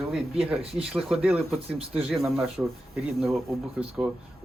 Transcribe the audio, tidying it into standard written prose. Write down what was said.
Жили, бігали, йшли, ходили по цим стежинам нашого рідного Обухівського.